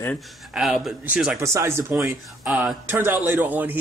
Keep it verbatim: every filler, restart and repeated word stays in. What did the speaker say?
Uh, but she was like, besides the point, uh, turns out later on he